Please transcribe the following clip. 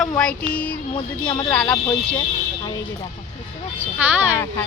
ওয়াইটির মধ্যে দিয়ে আমাদের আলাপ হয়েছে। আর এই যে দেখো, দেখতে পাচ্ছ? হ্যাঁ।